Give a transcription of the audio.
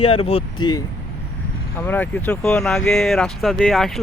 আর ভর্তি। আমরা কিছুক্ষণ আগে রাস্তা দিয়ে আসলাম।